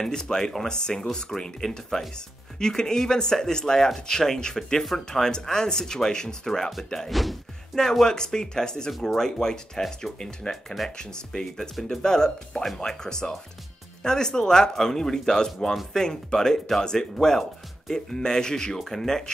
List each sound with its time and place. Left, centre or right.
0.0 s speech: centre
7.1 s a sound: centre
8.0 s speech: centre
10.5 s speech: centre
11.0 s speech: centre